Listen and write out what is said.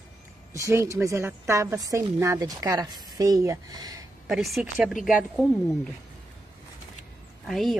Gente, mas ela tava sem nada, de cara feia. Parecia que tinha brigado com o mundo. Aí,